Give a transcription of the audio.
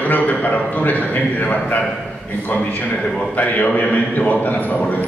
Creo que para octubre esa gente ya va a estar en condiciones de votar y obviamente votan a favor del